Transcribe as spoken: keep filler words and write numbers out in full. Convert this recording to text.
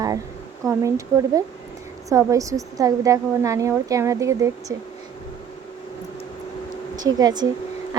আর comment করবে। সবাই সুস্থ থাকবে। দেখো নানি আবার ক্যামেরার দিকে দেখছে। ঠিক আছে।